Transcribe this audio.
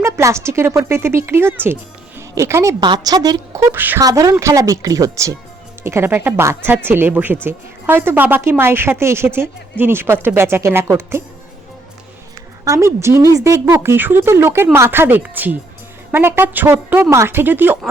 না প্লাস্টিকের ওপর পেতে বিক্রি হচ্ছে। এখানে বাচ্চাদের খুব সাধারণ খেলা বিক্রি হচ্ছে। এখানে আবার একটা বাচ্চা ছেলে বসেছে, হয়তো বাবা কি মায়ের সাথে এসেছে জিনিসপত্র বেচা কেনা করতে। আমি জিনিস দেখবো কি, শুধু তো লোকের মাথা দেখছি। মানে একটা ছোট্ট মাঠে যদি